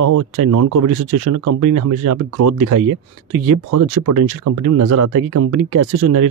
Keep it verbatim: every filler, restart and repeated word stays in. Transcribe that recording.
हो चाहे non Covid situation हो, कंपनी ने हमेशा यहाँ पे ग्रोथ दिखाई है। तो ये बहुत अच्छी पोटेंशियल कंपनी में नजर आता है कि कंपनी कैसे सिनेरियो।